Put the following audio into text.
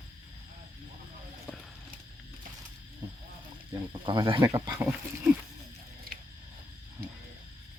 เตรียมอุปกรณ์ไว้ได้ในกระเป๋า